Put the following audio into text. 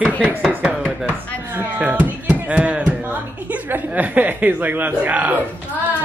He thinks he's coming with us. I'm scared. Anyway. Mommy. He's ready. He's like, let's go.